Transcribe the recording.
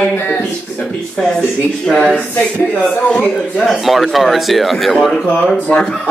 The Peach Pass. The Peach Pass. Yes. MARTA cards, yeah. MARTA cards.